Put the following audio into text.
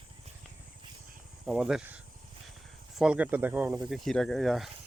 আমাদের ফল কাটটা দেখাবো আপনাদেরকে, ক্ষীরা।